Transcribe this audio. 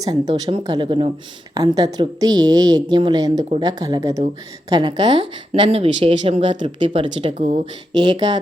సంతోషం కలుగును. అంత తృప్తి ఏ యజ్ఞములందు కూడా కలగదు. కనుక నన్ను విశేషంగా తృప్తిపరచుటకు.